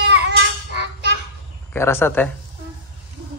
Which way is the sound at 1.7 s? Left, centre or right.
Centre.